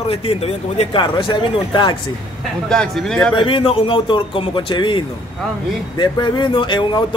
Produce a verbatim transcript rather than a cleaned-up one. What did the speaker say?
Distintos, vienen como diez carros. Ese vino un taxi. Un taxi, miren. Después vino un auto como con Chevino. ¿Sí? Después vino en un auto.